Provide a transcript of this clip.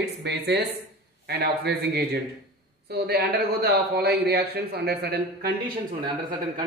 Bases and oxidizing agent. So they undergo the following reactions under certain conditions only. Under certain